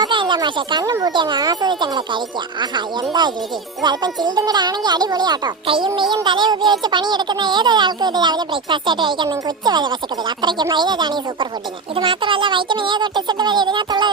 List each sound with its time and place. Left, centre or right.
0.0 s music: right
0.4 s speech: right
11.9 s speech: right